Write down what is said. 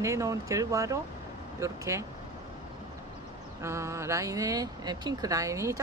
내놓은 결과로 이렇게 라인에 핑크 라인이.